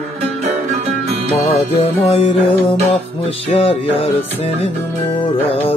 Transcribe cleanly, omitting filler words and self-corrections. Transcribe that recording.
Madem ayrılmakmış yar yar senin muradın.